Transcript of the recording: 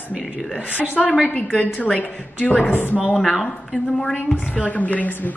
Me to do this. I just thought it might be good to like do like a small amount in the mornings. I feel like I'm getting some